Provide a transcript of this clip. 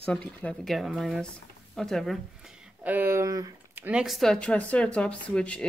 Some people have a Gallimimus, whatever. Next to a Triceratops, which